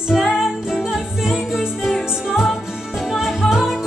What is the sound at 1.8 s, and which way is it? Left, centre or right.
Music, centre.